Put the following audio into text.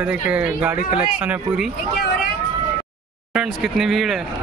देखिए गाड़ी कलेक्शन है पूरी। फ्रेंड्स कितनी भीड़ है।